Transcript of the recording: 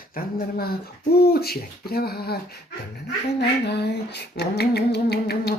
Dondurma. Uuu, çilek bile var. Nay nay nay.